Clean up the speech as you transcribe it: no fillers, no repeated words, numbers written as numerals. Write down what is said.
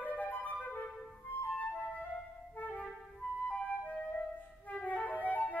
(no speech)